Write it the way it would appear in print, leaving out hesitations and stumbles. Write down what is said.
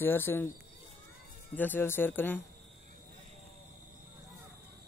Share से जल्द से जल्द शेयर करें।